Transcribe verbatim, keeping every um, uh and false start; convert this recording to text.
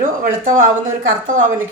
വെളുത്ത വാവുന്ന ഒരു കറുത്ത വാവിലേക്ക്.